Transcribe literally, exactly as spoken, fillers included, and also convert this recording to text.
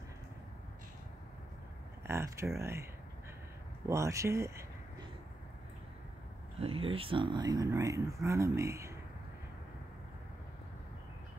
After I watch it. But here's something even right in front of me.